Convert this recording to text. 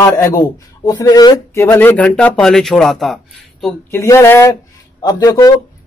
Ago, उसने एक केवल एक घंटा पहले छोड़ा था। तो क्लियर है। अब देखो।